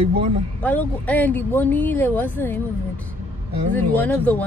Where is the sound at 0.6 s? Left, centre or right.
Centre.